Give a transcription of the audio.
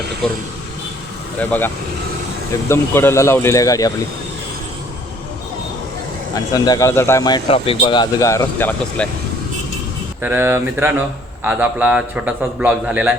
करून. अरे बघा, एकदम कडला लावलेली आहे गाडी आपली. आणि संध्याकाळचा टाईम आहे, ट्रॅफिक बघा आज रस्त्याला कसलं आहे. तर मित्रांनो, आज आपला छोटासाच ब्लॉग झालेला आहे.